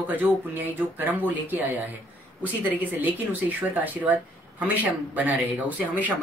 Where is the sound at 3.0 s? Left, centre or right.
Right.